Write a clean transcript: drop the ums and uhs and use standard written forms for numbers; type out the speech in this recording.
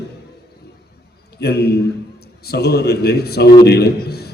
என் சகோதரர்களே, சகோதரிகளே,